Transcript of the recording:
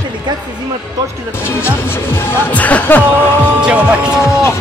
Или как се взимат точки за комбинация? Чела майка.